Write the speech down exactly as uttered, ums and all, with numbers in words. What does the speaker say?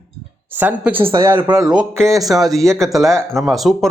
Sun pictures தயாரிப்பில் லோகேஷ் ராஜ் இயக்கத்தில் நம்ம சூப்பர்.